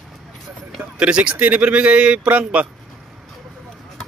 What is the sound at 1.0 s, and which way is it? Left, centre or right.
Speech, right.